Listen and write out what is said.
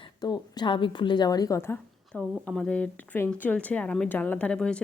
তো স্বাভাবিক ভুলে যাওয়ারই কথা। তো আমাদের ট্রেন চলছে আর আমি জানলার ধারে বসেছিলাম।